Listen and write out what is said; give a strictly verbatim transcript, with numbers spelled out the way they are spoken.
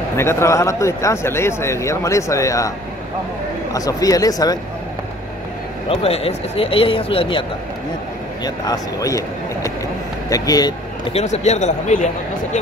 Tiene que trabajar a tu distancia, le dice Guillermo Elizabeth a, a Sofía Elizabeth. Profe, es, es, ella es su nieta. Nieta. Nieta, ah, sí, oye. Que aquí, es que no se pierde la familia, no, no se pierde.